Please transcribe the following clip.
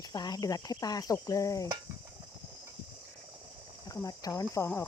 ฝาเดือดให้ปลาสุกเลย แล้วก็มาช้อนฟองออก